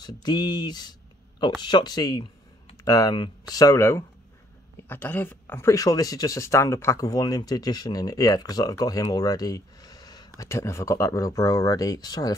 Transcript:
So these, oh, Shotzi Solo. I'm pretty sure this is just a standard pack of one limited edition in it. Yeah, because I've got him already. I don't know if I've got that Riddle Bro already. Sorry, the